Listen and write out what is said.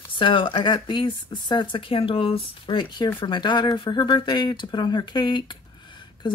So I got these sets of candles right here for my daughter for her birthday to put on her cake, because